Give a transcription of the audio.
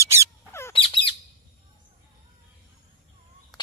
(no speech)